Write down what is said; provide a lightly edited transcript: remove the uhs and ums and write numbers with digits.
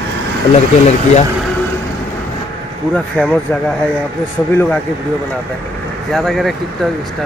लड़के लड़कियाँ। पूरा फेमस जगह है, यहाँ पे सभी लोग आके वीडियो बनाते हैं, ज़्यादा कर टिकटॉक स्टार।